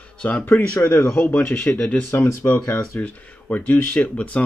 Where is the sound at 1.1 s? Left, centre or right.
Left.